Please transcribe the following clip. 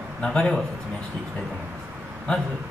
流れを説明していきたいと思います。まず、